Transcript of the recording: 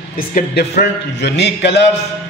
इसके different unique colours.